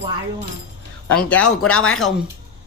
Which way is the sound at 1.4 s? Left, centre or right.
Left.